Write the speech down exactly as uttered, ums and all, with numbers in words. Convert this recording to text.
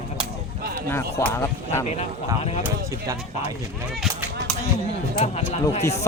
หน้าขวาครับตั้ม ตามชิดด้านขวาเห็นแล้วครับ ลูกที่